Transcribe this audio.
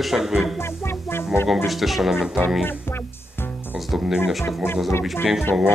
Też jakby mogą być też elementami ozdobnymi. Na przykład można zrobić piękną